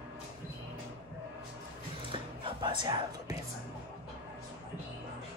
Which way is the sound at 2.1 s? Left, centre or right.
Centre.